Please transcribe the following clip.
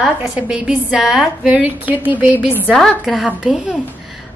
Ese Baby Zach. Very cute ni Baby Zach. Grabe.